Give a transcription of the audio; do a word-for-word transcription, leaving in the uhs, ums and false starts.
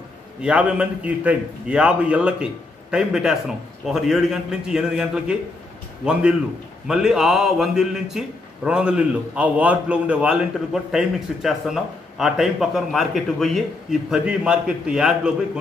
యాభై మందికి ఈ టైం, యాభై ఇళ్ళకి టైం పెట్టేస్తున్నాం. ఒకరు ఏడు గంటల నుంచి ఎనిమిది గంటలకి వంద ఇల్లు, మళ్ళీ ఆ వంద ఇల్లు నుంచి రెండు వందల ఇల్లు. ఆ వార్డులో ఉండే వాలంటీర్లు కూడా టైమింగ్స్ ఇచ్చేస్తున్నాం. ఆ టైం పక్కన మార్కెట్ పోయి ఈ పది మార్కెట్ యార్డ్లో పోయి.